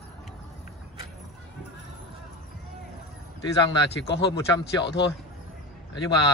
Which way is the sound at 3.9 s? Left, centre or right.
Left.